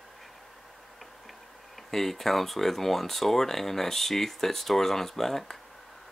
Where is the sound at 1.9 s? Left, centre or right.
Centre.